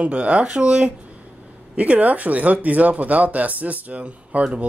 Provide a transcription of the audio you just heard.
But actually, you could actually hook these up without that system. Hard to believe.